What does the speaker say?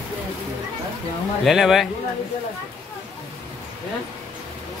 લેને ભાઈ.